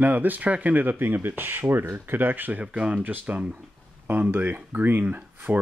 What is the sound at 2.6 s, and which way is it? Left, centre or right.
Speech, right.